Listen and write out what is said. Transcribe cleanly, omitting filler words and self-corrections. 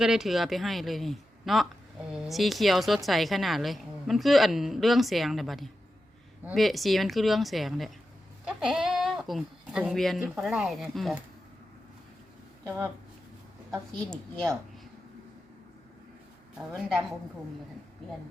ก็ได้ถือเอาไปให้เลยนี่ เนาะ เออ สีเขียวสดใสขนาดเลย เออ มันคืออันเรื่องแสงเนี่ยบัดเนี่ยเบะสีมันคือเรื่องแสงเนี่ย จักแล้ว กงเวียน ที่คนไล่เนี่ย อืม ก็จะว่าเอาสีนี่เกี่ยวเอามันดำอมทุมมาเปลี่ยน